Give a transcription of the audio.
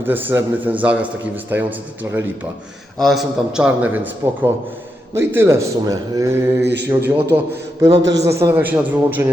Srebrny ten zawias taki wystający, to trochę lipa. Ale są tam czarne, więc spoko. No i tyle w sumie, jeśli chodzi o to. Powiem wam też, że zastanawiam się nad wyłączeniem.